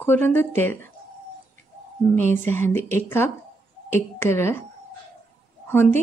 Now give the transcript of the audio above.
කුරුඳු තෙල් මේස හැඳි එකක් එක් කර හොඳින්.